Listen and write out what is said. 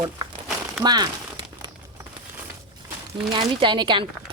ชน์ มาก มีงานวิจัยในการ